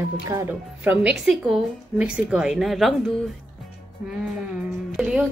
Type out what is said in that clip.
Avocado from Mexico. Mexico होइन, रङदु। यो।